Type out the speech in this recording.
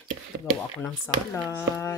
Gawa ako ng salad.